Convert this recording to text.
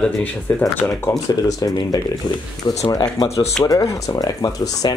জিনিস আছে তার চেয়ে অনেক কম, সেটা জাস্ট আমি মেইন ব্যাগে রেখে দিই। হচ্ছে আমার একমাত্র সোয়েটার, হচ্ছে আমার একমাত্র।